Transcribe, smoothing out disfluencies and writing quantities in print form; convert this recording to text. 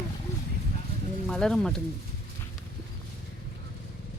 இது மலர மாட்டேங்குது.